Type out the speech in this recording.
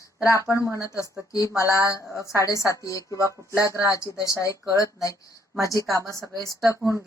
तर आपण म्हणत असतो की मला साडेसाती आहे किंवा कुठल्या ग्रहाची दशा आहे कळत नाही, माझी कामं सगळे स्टक होऊन.